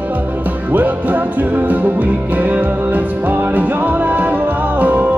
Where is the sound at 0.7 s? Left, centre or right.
Right.